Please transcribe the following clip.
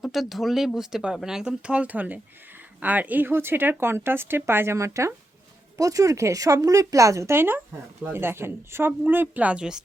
কাপড়টা ধরলেই বুঝতে পারবেন, একদম থলথলে। আর এই হচ্ছে এটার কন্ট্রাস্টে পায়জামাটা, প্রচুর ঘের, সবগুলোই প্লাজো, তাই না? হ্যাঁ। এই দেখেন, সবগুলোই প্লাজো।